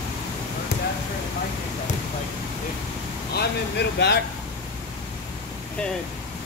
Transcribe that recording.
That's certainly my case, at least. Like, if I'm in middle back and